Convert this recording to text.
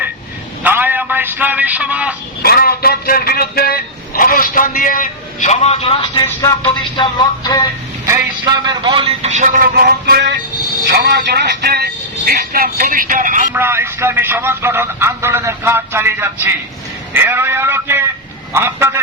তাই আমরা ইসলামী সমাজ গণতন্ত্রের বিরুদ্ধে অবস্থান নিয়ে সমাজ ও রাষ্ট্রে ইসলাম প্রতিষ্ঠার লক্ষ্যে এই ইসলামের মৌলিক বিষয়গুলো গ্রহণ করে সমাজ ও রাষ্ট্রে ইসলাম প্রতিষ্ঠার আমরা ইসলামী সমাজ গঠন আন্দোলনের কাজ চালিয়ে যাচ্ছি। এর ওই আলোকে আপনাদের।